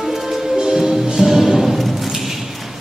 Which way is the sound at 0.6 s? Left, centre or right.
Centre.